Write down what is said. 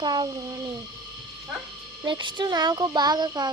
కావాలి. నెక్స్ట్ నాకు బాగా కావాలి.